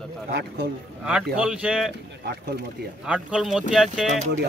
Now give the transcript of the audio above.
આટખોલ છે, આટખોલ મોતિયા છે.